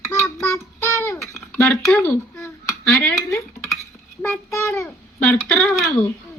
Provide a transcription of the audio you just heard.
ഭർത്താവോ? ആരാ വരുന്നേ? ഭർത്താവോ?